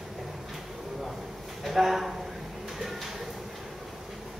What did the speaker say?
บ๊ายบาย.